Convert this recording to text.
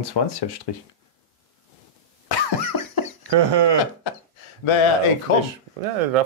20er Strich. Naja, ey, komm. Ja,